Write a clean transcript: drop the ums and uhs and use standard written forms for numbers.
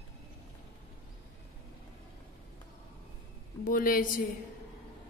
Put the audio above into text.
બોલે છે.